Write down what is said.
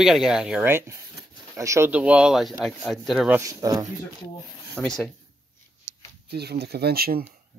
We got to get out of here, right? I showed the wall. I did a rough... These are cool. Let me see. These are from the convention.